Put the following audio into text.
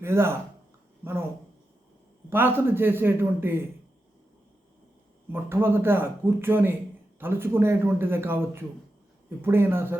లేదా మనం ఉపాసన చేసేటువంటి మొట్టమొదట కూర్చొని తలుచుకునేటువంటిది కావచ్చు. ఎప్పుడైనా సరే.